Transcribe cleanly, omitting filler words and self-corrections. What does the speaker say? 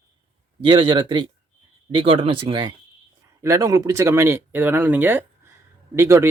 003 டிகோடர்னு வச்சுக்கோங்க. இல்லாட்டி உங்களுக்கு பிடிச்ச கம்பெனி எது வேணாலும் நீங்கள் டிகோடர்.